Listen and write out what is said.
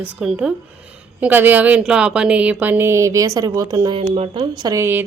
చూసుకుంటూ. ఇంకా అది కాక ఇంట్లో ఆ పని ఈ పని ఇవే సరిపోతున్నాయి అన్నమాట. సరే. ఏది.